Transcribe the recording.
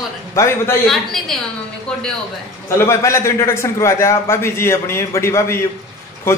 भाभी बताइए। काट नहीं देवा मम्मी, कोडे हो गए। चलो भाई, पहले तो इंट्रोडक्शन करवा दिया भाभी जी अपनी बड़ी भाभी।